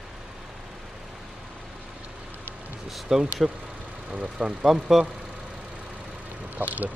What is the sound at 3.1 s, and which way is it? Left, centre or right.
Speech, centre.